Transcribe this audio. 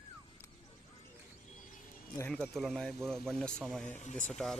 এখানকার তুলনায় বন্যার সময় দৃশ্যটা।